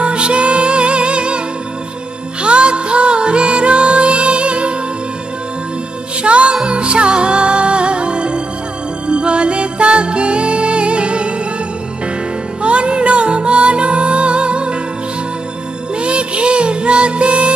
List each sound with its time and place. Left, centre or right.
0.0 s music: right
2.4 s music: right
6.2 s music: right
12.6 s music: right
16.0 s music: right